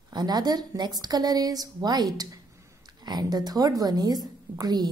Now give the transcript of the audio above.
Another next color is white. And the third one is green.